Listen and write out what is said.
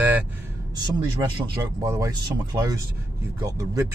There. Some of these restaurants are open, by the way, some are closed. You've got the Rib